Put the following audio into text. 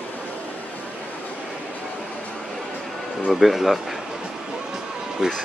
With a bit of luck, we